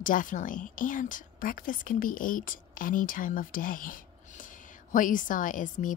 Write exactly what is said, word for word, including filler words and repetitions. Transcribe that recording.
Definitely. And breakfast can be ate any time of day. What you saw is me.